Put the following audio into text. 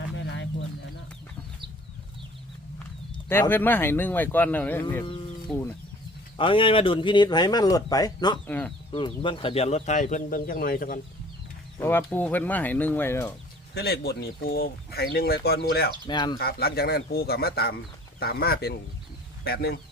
ได้หลายคนแล้วเนาะ แต่เพิ่นมาให้หนึ่งไว้ก่อนแล้วเนี่ยปูน่ะ เอาง่ายว่าดุลพินิจให้มันรถไปเนาะ เออ เบิ่งทะเบียนรถไทยเพิ่นเบิ่งจักหน่อยซะก่อน เพราะว่าปูเพิ่นมาให้หนึ่งไว้แล้ว คือเลขบทนี่ปูให้หนึ่งไว้ก่อนหมู่แล้ว แม่น ครับ หลังจากนั้นปูก็มาตามมาเป็น81